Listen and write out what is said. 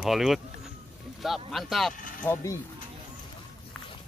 Hollywood. Mantap, mantap, hobi.